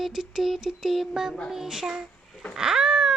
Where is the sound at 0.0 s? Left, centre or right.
Centre.